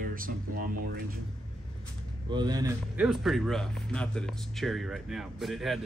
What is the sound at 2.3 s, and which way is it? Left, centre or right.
Speech, centre.